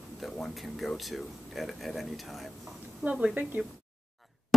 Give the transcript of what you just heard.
That one can go to at any time. Lovely, thank you.